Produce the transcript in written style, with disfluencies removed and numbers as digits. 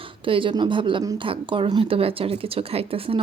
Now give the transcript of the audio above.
তো এই জন্য ভাবলাম থাক, গরমে তো বেচারা কিছু খাইতেছে না।